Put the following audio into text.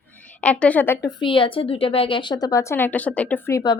একটার সাথে একটা ফ্রি আছে, দুইটা ব্যাগ একসাথে পাচ্ছেন, একটার সাথে একটা ফ্রি পাবেন।